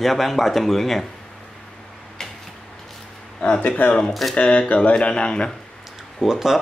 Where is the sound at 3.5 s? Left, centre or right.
Left.